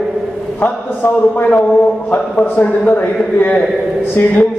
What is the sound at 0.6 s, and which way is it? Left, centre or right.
Speech, left.